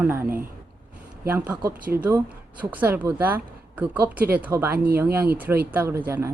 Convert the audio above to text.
안에. 양파 껍질도 속살보다 그 껍질에 더 많이 영양이 들어있다 그러잖아요.